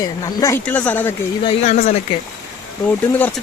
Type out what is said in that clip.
നല്ല ഹൈറ്റുള്ള സ്ഥലം അതൊക്കെ. ഈ കാണുന്ന സ്ഥലമൊക്കെ റോട്ടിൽ നിന്ന് കുറച്ച്.